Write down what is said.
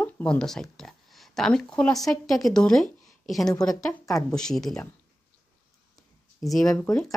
বন্ধ সাইডটা। তো আমি খোলা সাইডটাকে ধরে এখানে উপরে একটা কাট বসিয়ে দিলাম, যেভাবে করে।